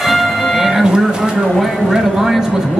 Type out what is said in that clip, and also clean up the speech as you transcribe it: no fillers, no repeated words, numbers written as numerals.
And we're underway. Red Alliance with